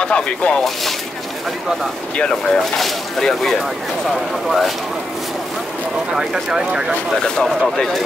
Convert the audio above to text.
透气挂我。啊，你多大？你遐两个啊？啊，你遐几个？来。来，个到底。